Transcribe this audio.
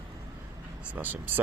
Z naszym psem.